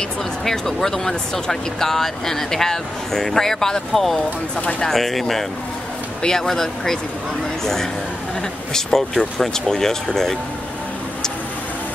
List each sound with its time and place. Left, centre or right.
0.5 s speech: centre
4.6 s speech: left
4.8 s speech: centre
6.2 s speech: centre